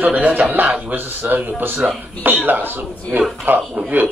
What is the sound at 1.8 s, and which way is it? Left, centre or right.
Speech, centre.